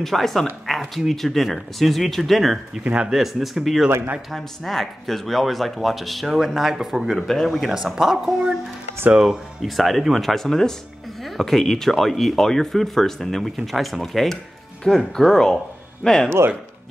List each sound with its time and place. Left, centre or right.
0.0 s speech: centre
2.8 s speech: right
3.1 s speech: centre
7.2 s speech: centre
9.6 s a man's voice: centre